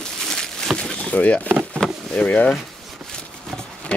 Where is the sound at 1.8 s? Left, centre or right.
Centre.